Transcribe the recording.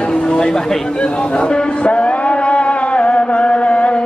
Bye-bye.